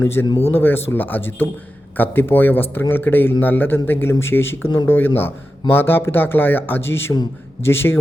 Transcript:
അനുജൻ 3 വയസ്സുള്ള അജിത്തും. കത്തിപ്പോയ വസ്ത്രങ്ങൾക്കിടയിൽ നല്ലതെന്തെങ്കിലും ശേഷിക്കുന്നുണ്ടോ എന്ന് മാതാപിതാക്കളായ അജീഷും ജിഷയും.